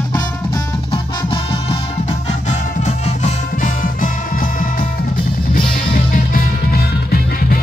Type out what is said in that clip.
(no speech)